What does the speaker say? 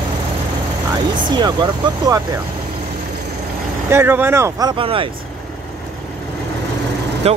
Aí sim, agora ficou top, ó. E aí, Giovanão, fala pra nós. Então,